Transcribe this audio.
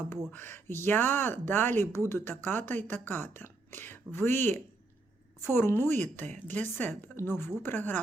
Або я далі буду така-та й така-та. Ви формуєте для себе нову програму.